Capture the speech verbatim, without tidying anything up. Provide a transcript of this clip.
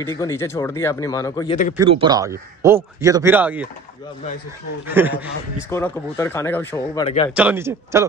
को नीचे छोड़ दिया अपनी मानो को, ये देखिए फिर ऊपर आ गई। ओ ये तो फिर आ गई। मैं इसे छोड़। इसको ना कबूतर खाने का शौक बढ़ गया। चलो नीचे चलो।